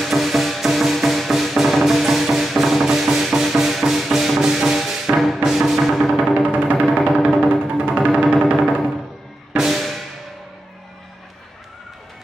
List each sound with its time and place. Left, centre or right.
0.0 s music: centre
6.4 s music: right
6.8 s music: centre
9.6 s music: centre